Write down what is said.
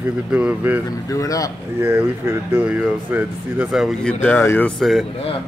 Finna do it, man. Finna do it up. Yeah, we finna do it, you know what I'm saying? See, that's how we get down, you know what I'm saying?